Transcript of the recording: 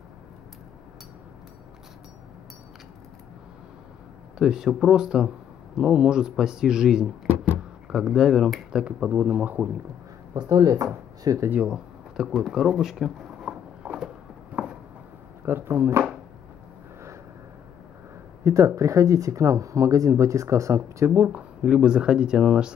То есть все просто, но может спасти жизнь как дайверам, так и подводным охотникам. Поставляется все это дело в такой вот коробочке картонной. Итак, приходите к нам в магазин Батискаф Санкт-Петербург, либо заходите на наш